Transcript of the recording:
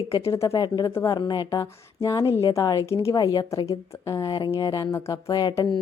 Ticket എടുത്തപ്പോൾ ഏട്ടന്റെ അടുത്ത് പറഞ്ഞു, ഏട്ടാ ഞാനില്ലേ താഴേക്ക്, എനിക്ക് വയ്യ അത്രയ്ക്ക് ഇറങ്ങി വരാൻ എന്നൊക്കെ. അപ്പോൾ ഏട്ടൻ